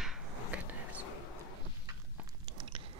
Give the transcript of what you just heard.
Goodness.